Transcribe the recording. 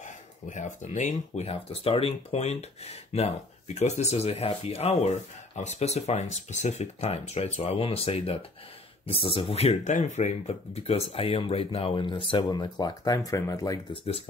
We have the name, we have the starting point. Now, because this is a happy hour, I'm specifying specific times, right? So I want to say that this is a weird time frame, but because I am right now in the 7 o'clock time frame, I'd like this.